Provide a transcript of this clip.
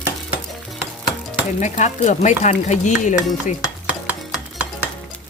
เห็นไหมคะ เกือบไม่ทันขยี้เลยดูสิ